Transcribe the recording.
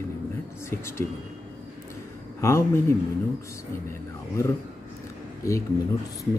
Minute, 60 minute. How many minutes in an hour? एक minutes में।